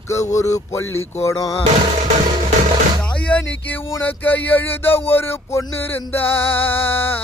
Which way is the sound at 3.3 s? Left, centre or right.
Centre.